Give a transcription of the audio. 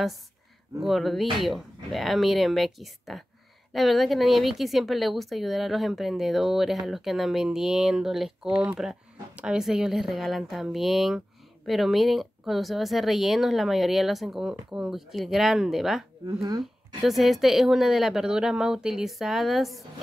Gordillo. Vea, miren, ve, aquí está. La verdad que a la niña Vicky siempre le gusta ayudar a los emprendedores, a los que andan vendiendo, les compra. A veces ellos les regalan también. Pero miren, cuando se va a hacer rellenos, la mayoría lo hacen con güisquil grande, ¿va? Entonces, este es una de las verduras más utilizadas.